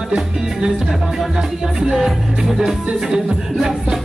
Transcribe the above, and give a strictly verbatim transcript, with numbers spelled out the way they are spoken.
Them business, never gonna be a slave to them system. Lots of